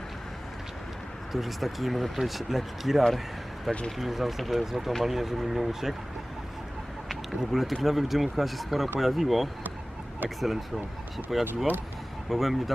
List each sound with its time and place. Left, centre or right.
1.3 s speech: centre
3.7 s speech: centre
3.9 s speech: centre
7.1 s speech: centre